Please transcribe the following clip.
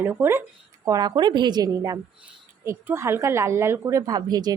করে কড়া করে ভেজে নিলাম। একটু হালকা লাল লাল করে ভেজে।